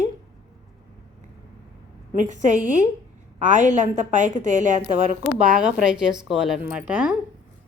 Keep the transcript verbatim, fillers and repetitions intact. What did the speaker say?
Mix అయ్యి oil అంతా పైకి తేలేంత వరకు బాగా ఫ్రై చేసుకోవాలన్నమాట.